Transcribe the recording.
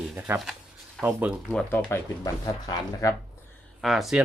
นะครับเอาเบิ่งงวดต่อไปเป็นบรรทัดฐานนะครับ เซียน